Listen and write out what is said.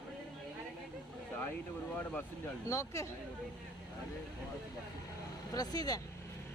സായിന്റെ ഒരുപാട് ബസ്സിന്റെ ആളുണ്ട്. നോക്ക് പ്രസീത.